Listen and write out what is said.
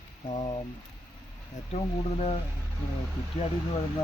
ഏറ്റവും കൂടുതൽ കുറ്റ്യാടിയിൽ നിന്ന് വരുന്ന.